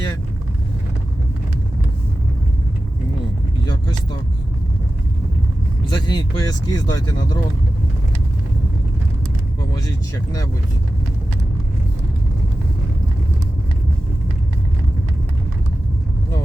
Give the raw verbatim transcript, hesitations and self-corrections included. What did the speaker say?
Ну, якось так. Затягніть пояски, здайте на дрон. Поможіть як-небудь. Ну,